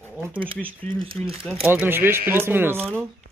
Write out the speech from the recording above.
65 плюс минус da. 65 плюс минус.